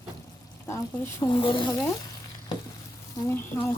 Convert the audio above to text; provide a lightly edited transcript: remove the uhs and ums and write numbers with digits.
তারপরে সুন্দরভাবে আমি।